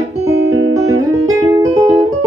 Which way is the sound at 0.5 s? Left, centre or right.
Right.